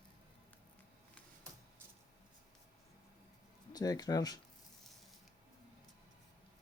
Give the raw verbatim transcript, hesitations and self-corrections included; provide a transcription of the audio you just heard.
Tekrar.